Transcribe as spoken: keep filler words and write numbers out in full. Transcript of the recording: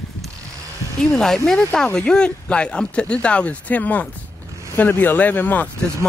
You be like, man, this dog, you're like, I'm. T- this dog is ten months. It's gonna be eleven months this month.